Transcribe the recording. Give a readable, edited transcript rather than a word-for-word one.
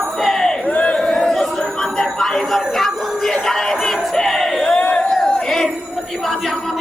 মুসলমানদের বাড়িঘরকে আগুন দিয়ে জ্বালিয়ে দিচ্ছে। এর প্রতিবাদে আমাদের।